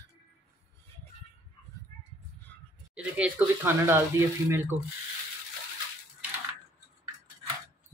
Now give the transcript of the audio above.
ये देखें, इसको भी खाना डाल दिया फीमेल को।